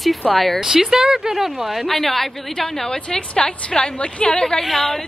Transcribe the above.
Flyer. She's never been on one. I know, I really don't know what to expect, but I'm looking at it right now and